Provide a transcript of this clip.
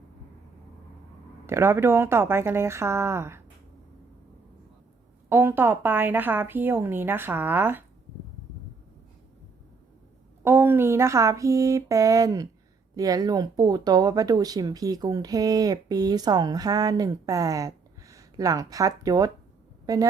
เดี๋ยวเราไปดูองค์ต่อไปกันเลยค่ะ องค์ต่อไปนะคะ พี่องค์นี้นะคะ องค์นี้นะคะพี่เป็นเหรียญหลวงปู่โตวัดประดู่ฉิมพีกรุงเทพปี 2518 หลังพัดยศ เป็นเนื้อ